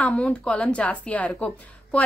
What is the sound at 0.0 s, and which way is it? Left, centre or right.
A woman's voice, left.